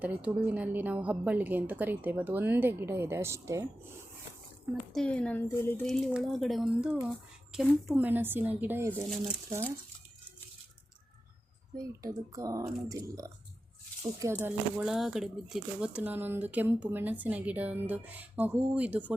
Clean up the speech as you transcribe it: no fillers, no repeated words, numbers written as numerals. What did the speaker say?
ತುಳುವಿನಲ್ಲಿ ನಾವು ಹಬ್ಬಳಿಗೆ ಅಂತ ಕರೀತೇವೆ. ಅದು ಒಂದೇ ಗಿಡ ಇದೆ ಅಷ್ಟೇ. ಮತ್ತು ಏನಂತೇಳಿದರೆ, ಇಲ್ಲಿ ಒಳಗಡೆ ಒಂದು ಕೆಂಪು ಮೆಣಸಿನ ಗಿಡ ಇದೆ ನನ್ನ ಹತ್ರ. ವೆಯ್ಟ್, ಅದು ಕಾಣೋದಿಲ್ಲ. ಓಕೆ, ಅದು ಅಲ್ಲಿ ಒಳಗಡೆ ಬಿದ್ದಿದೆ. ಅವತ್ತು ನಾನೊಂದು ಕೆಂಪು ಮೆಣಸಿನ ಗಿಡ ಒಂದು ಹೂವಿದು.